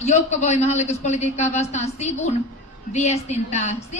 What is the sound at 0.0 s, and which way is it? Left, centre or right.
A woman's voice, centre.